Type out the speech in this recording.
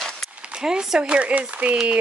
Okay, so here is the